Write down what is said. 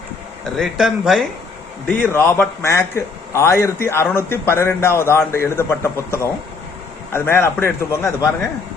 Written by D Robert Mac, 1612வது ஆண்டு எழுதப்பட்ட புத்தகம். அது மேல அப்படியே எடுத்துக்கோங்க. அது பாருங்க.